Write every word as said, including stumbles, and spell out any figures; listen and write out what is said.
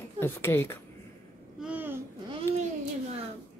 It's cake. Mm, mm,